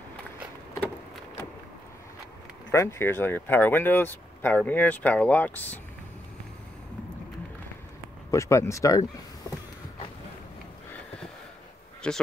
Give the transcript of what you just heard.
Front, here's all your power windows, power mirrors, power locks. Push button start. Just